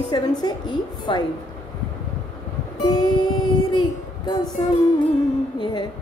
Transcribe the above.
E7 से E5, तेरी कसम, ये है।